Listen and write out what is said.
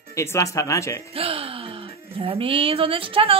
It's Last Pack Magic. You know what that means on this channel.